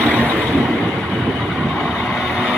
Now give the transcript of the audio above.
(no speech)